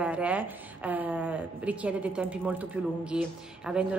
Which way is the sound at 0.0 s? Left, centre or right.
Centre.